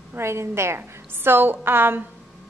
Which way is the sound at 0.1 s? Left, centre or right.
Right.